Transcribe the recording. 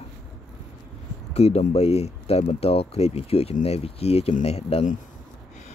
គឺដើម្បីតែបន្តក្រេបជញ្ជក់ចំណេះវិជ្ជាចំណេះដឹង។